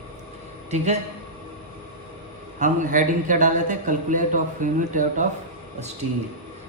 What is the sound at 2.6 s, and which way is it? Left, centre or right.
A man's voice, right.